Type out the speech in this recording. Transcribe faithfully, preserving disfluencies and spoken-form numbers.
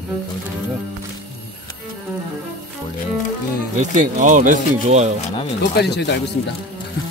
보여드리고 원래 네. 레슬링, 아, 레슬링 좋아요. 안 하면 그것까지 저희도 알고 있습니다.